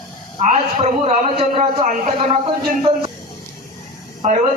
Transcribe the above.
आज प्रभू रामचंद्राचं अंतकरणातून चिंतन. पार्वती.